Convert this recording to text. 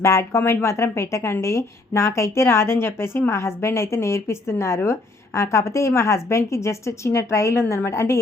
Bad comment మాత్రం పెట్టకండి. నాకైతే రాదని చెప్పేసి మా హస్బెండ్ అయితే నేర్పిస్తున్నారు. కాకపోతే మా హస్బెండ్కి జస్ట్ చిన్న ట్రయల్ ఉందనమాట. అంటే.